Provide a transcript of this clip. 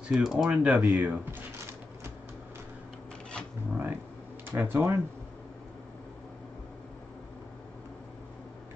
To Oren W. All right. Congrats, Oren.